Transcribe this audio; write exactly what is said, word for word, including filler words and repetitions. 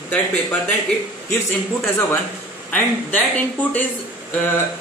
That paper, then it gives input as a one, and that input is uh,